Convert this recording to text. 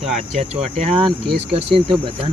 તો આજે ચોટ્યા ને કેસ કરશે ને તો બધાને.